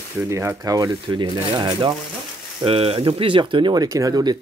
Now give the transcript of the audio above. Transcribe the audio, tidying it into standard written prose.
Tenue هكا ولا tenue هنايا هذا. عندهم plusieurs tenues، ولكن هادو.